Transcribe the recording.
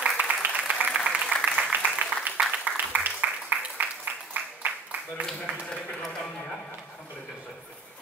बरोबर, काढून घ्या, संपलं चर्चा.